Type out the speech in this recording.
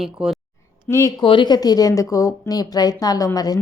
నీ కోరిక తీరేందుకు నీ ప్రయత్నాలు మరింత.